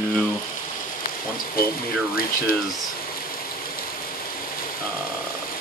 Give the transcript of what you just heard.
Once voltmeter reaches